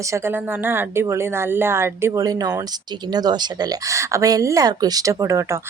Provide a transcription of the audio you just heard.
ദോശക്കല്ലെന്ന് പറഞ്ഞാൽ അടിപൊളി, നല്ല അടിപൊളി നോൺ സ്റ്റിക്കിന്റെ ദോശക്കല്ല്. അപ്പോൾ എല്ലാവർക്കും ഇഷ്ടപ്പെടും കേട്ടോ.